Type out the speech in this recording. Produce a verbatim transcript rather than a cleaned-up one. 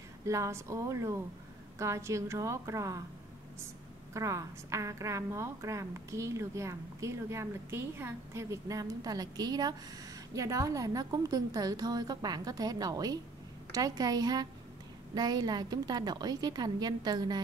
Los olo có trường ró cro cro a gram gram kg, kg là ký ha, theo Việt Nam chúng ta là ký đó. Do đó là nó cũng tương tự thôi, các bạn có thể đổi trái cây ha. Đây là chúng ta đổi cái thành danh từ này.